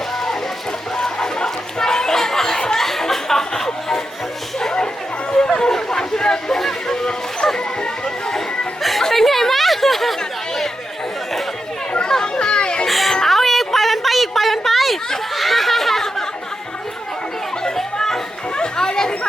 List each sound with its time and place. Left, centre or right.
0.9 s chatter: left
2.7 s a sound: centre
5.4 s chatter: centre
5.7 s a sound: left
7.8 s music: left
8.8 s music: centre
9.0 s chatter: centre
12.2 s chatter: left
12.9 s children playing: centre
13.2 s a sound: centre
15.4 s laughter: centre
18.5 s chatter: left